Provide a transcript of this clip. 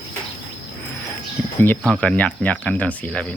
หยิบเฮาก็ยักๆกันจั่งซี้ล่ะพี่